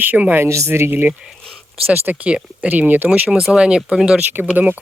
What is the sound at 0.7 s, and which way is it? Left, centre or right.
Speech, right.